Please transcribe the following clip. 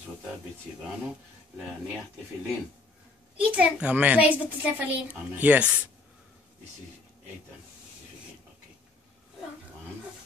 מצוותיו וציוונו להניח תפילין. Ethan Amen. Plays with the tefillin. אמן. Yes. This is Eitan. תפילין, okay. One.